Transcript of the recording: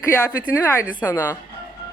Kıyafetini verdi sana.